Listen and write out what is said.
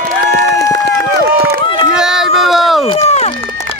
Yay, Bebo!